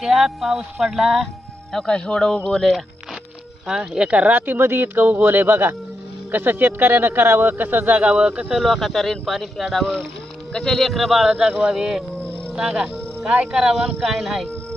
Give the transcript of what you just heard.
त्यात पाऊस पडला, हो का एवढं उगवलंय. हा, एका रातीमध्ये इतकं उगवलंय बघा. कसं शेतकऱ्यानं करावं, कसं जगावं, कसं लोकांचं ऋण पाणी फेडावं, कसे लेकरं बाळं जगवावे, सांगा काय करावं आणि काय नाही.